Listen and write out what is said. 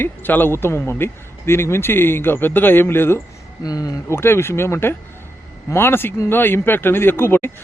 చాలా ఉత్తమం అండి. దీనికి మించి ఇంకా పెద్దగా ఏం లేదు. ఒకటే విషయం ఏమంటే మానసికంగా ఇంపాక్ట్ అనేది ఎక్కువ పడి.